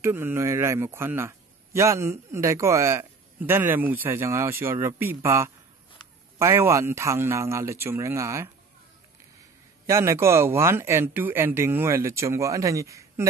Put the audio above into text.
Tut manoi rai mahkawn na. Ya ndai kaw e, dan rai mu sai jang gaw, shi gaw repeat bar bai wa nhtang na nga lachyum rai nga ai. Ya ndai kaw one and two ending ngu ai lachyum gaw, anhte ni ndai